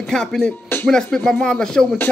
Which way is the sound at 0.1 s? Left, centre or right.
Centre.